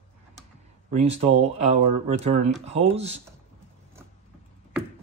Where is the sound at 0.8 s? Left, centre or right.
Centre.